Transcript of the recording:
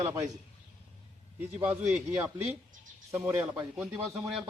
यायला पाहिजे. ही जी बाजू आहे ही आपली समोर यायला पाहिजे. कोणती बाजू समोर यायला?